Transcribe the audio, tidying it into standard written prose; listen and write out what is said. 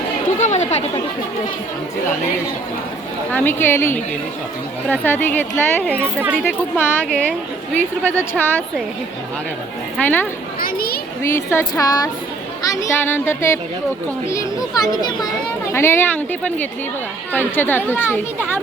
तू का माझ्या पाठी पाठी फिरतो? आमची झालेली आहे शॉपिंग. आम्ही केली. केली शॉपिंग. प्रसादी घेतलाय, हे घेतलं, पण इथे खूप महाग आहे. 20 रुपयाचा छास आहे. महाग आहे भरपूर. आहे ना? आणि 20चा छास. आणि त्यानंतर ते लिंबू पाणी ते मला. आणि अंगठी पण घेतली बघा पंचधातूची. आम्ही 10.